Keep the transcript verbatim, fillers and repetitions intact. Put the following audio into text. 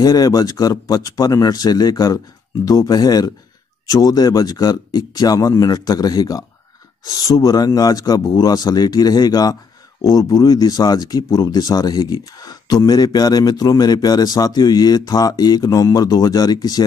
तेरह बजकर पचपन मिनट से लेकर दोपहर चौदह बजकर इक्यावन मिनट तक रहेगा। शुभ रंग आज का भूरा सलेटी रहेगा और बुरी दिशा आज की पूर्व दिशा रहेगी। तो मेरे प्यारे मित्रों, मेरे प्यारे साथियों, ये था एक नवंबर दो हज़ार इक्कीस।